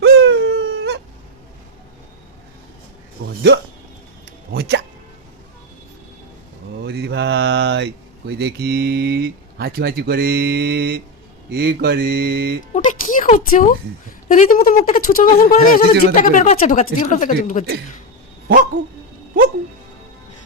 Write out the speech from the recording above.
গন্ধ মোচা। ও দিদি ভাই, কই দেখি, হাঁচু হাঁচু করে এ করে। ওটা কি করছে ও? রীতিমতো মুখটাকে ছুচোর মতন করে নিয়ে হ্যাঁ, ছুচোর মতন করে। জিভটাকে বের করছে, ঢোকাচ্ছে, জিভ ঢোকাচ্ছে, ঢোকাচ্ছে। পকু পকু।